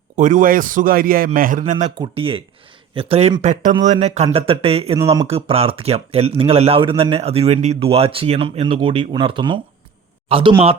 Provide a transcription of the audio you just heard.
ഒരു വയസ്സുകാരിയായ മെഹ്റിൻ എന്ന കുട്ടിയെ എത്രയും പെട്ടെന്ന് തന്നെ കണ്ടെത്തട്ടെ എന്ന് നമുക്ക് പ്രാർത്ഥിക്കാം. നിങ്ങളെല്ലാവരും തന്നെ അതിനുവേണ്ടി ദുആ ചെയ്യണം എന്നുകൂടി ഉണർത്തുന്നു. അതുമാത്രമല്ല.